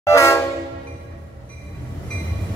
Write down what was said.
(no speech)